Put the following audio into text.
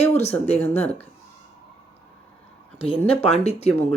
ஒரு சந்தேகம்தான் இருக்குது. அப்போ என்ன பாண்டித்யம் உங்களுக்கு?